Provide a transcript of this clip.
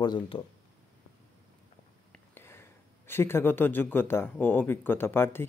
পর্যন্ত। শিক্ষাগত যোগ্যতা ও অভিজ্ঞতা: প্রার্থী।